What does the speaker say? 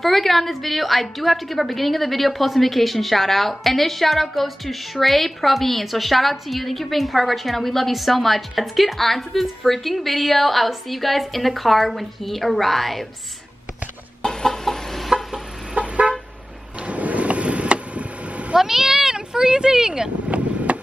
Before we get on this video, I do have to give our beginning of the video post and vacation shout out. And this shout out goes to Shrey Praveen. So shout out to you. Thank you for being part of our channel. We love you so much. Let's get on to this freaking video. I will see you guys in the car when he arrives. Let me in, I'm freezing.